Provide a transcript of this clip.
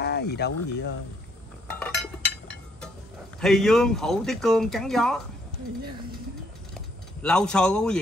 Gì đâu quý vị ơi. Thì Dương phụ Tiết Cương trắng gió. Lâu sôi quá quý vị.